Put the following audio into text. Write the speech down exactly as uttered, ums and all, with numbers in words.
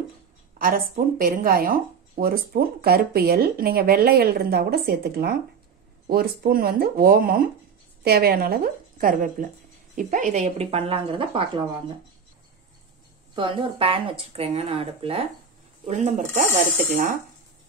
அரை ஸ்பூன் பெருங்காயம், ஒரு ஸ்பூன் கருப்பு எள், நீங்கள் வெள்ளை எள் இருந்தால் கூட சேர்த்துக்கலாம். ஒரு ஸ்பூன் வந்து ஓமம், தேவையான அளவு கருவேப்பிலை. இப்போ இதை எப்படி பண்ணலாங்கிறத பார்க்கலாம் வாங்க. இப்போ வந்து ஒரு பேன் வச்சுருக்கிறேங்க நான் அடுப்பில். உளுந்தம்பருப்பை வறுத்துக்கலாம்.